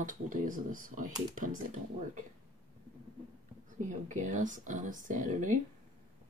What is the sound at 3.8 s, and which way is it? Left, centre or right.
Speech, right.